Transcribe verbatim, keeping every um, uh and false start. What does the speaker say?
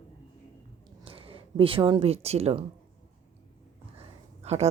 ভীষণ ভিড় ছিল। হঠাৎ।